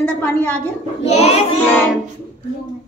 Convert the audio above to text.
अंदर पानी आ गया? Yes ma'am.